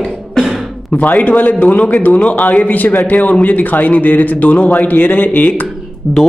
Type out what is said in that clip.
White वाले दोनों के दोनों आगे पीछे बैठे हैं और मुझे दिखाई नहीं दे रहे थे। दोनों वाइट ये रहे, 1 2।